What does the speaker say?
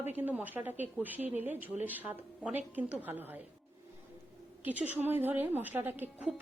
কিন্তু মশলাটাকে কষিয়ে নিলে ঝোলের স্বাদ অনেক কিন্তু ভালো হয়। কিছু সময় ধরে মশলাটাকে খুব